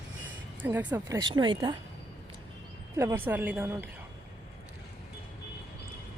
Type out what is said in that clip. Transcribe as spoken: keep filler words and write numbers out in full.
ಹಂಗಾಗಿ ಸ್ವಲ್ಪ ಫ್ರೆಶ್ನೂ ಆಯ್ತಾ. ಫ್ಲವರ್ಸ್ ಅರಳಿದಾವೆ ನೋಡ್ರಿ.